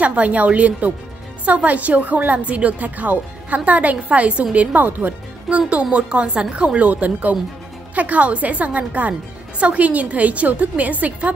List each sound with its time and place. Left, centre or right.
0.0 s a woman's voice: right